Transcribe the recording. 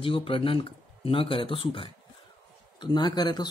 સજીવો પ્રજનન ન કરે તો શું થાય? તો ના કરે તો.